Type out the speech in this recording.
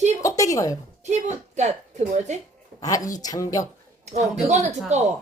껍데기가 얇아. 피부, 그니까 그 뭐였지? 아, 이 장벽. 어, 그거는 두꺼워.